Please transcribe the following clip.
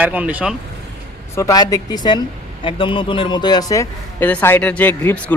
Tyre condition, so tyre দেখতেছেন একদম নতুনের মতোই আছে। এই যে সাইডের যে গ্রিপসগুলো।